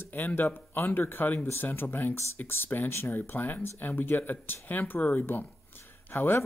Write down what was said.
End up undercutting the central bank's expansionary plans, and we get a temporary boom. However,